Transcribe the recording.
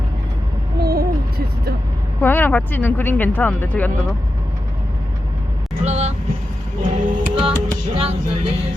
오, 쟤 진짜. 고양이랑 같이 있는 그림 괜찮은데 저기 앉아서. 올라가. 올라와.